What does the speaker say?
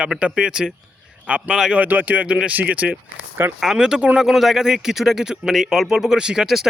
আপডেটটা পেয়েছে, আপনার আগে হয়তো বা কেউ একজন এটা শিখেছে। কারণ আমিও তো কোনো না কোনো জায়গা থেকে কিছুটা কিছু মানে অল্প অল্প করে শেখার চেষ্টা।